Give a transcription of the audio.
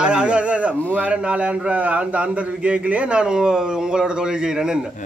3000 4000 ரூபா அந்த அந்த கேக்கிலேயே நான் உங்களோட தொழில் செய்கிறேன்னு என்ன.